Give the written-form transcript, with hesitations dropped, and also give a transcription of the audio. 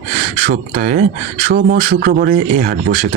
সপ্তাহে সোম ও শুক্রবারে এ হাট বসে থাকে।